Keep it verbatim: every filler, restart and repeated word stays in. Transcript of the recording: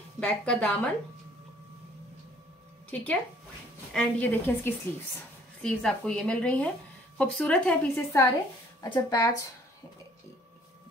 Back का दामन, ठीक है। एंड ये देखें इसकी स्लीव्स, स्लीव्स आपको ये मिल रही हैं, खूबसूरत है पीसेस सारे। अच्छा, पैच।